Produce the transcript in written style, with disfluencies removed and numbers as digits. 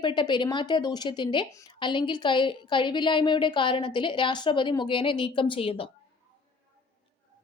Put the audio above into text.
പെരുമാറ്റ ദൂഷ്യത്തിന്റെ അല്ലെങ്കിൽ കഴിവില്ലായ്മയുടെ കാരണത്തിൽ രാഷ്ട്രപതി മുഖേന നീക്കം ചെയ്യുന്നു.